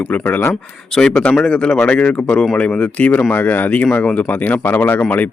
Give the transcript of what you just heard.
குறிப்பிடலாம். ஸோ இப்போ தமிழகத்தில் வடகிழக்கு பருவமழை வந்து தீவிரமாக அதிகமாக வந்து பார்த்திங்கன்னா பரவலாக மழை.